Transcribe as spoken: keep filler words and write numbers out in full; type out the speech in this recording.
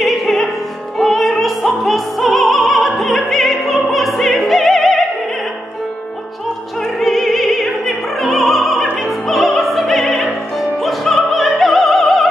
Ой, роса коса до віку посивіє, в очах чарівний промінь згасне, душа моя.